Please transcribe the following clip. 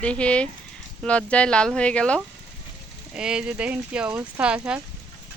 দেখে লজ্জায় লাল হয়ে গেল। এই যে দেখেন কি অবস্থা আশার।